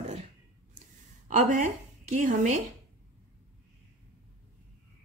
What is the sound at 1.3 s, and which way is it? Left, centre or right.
A woman's voice, right.